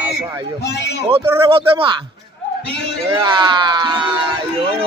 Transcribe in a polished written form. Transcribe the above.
Fallo. Otro rebote más. Falló.